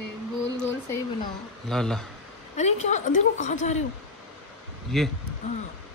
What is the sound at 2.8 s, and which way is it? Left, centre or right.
A woman's voice, left.